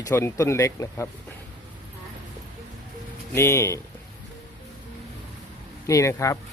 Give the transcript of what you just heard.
ชนต้นเล็กนะครับ นี่นะครับ